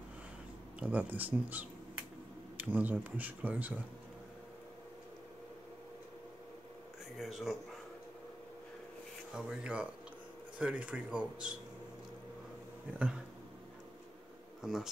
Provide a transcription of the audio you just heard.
At that distance. And as I push closer, it goes up. And we got 33 volts. Yeah. And that's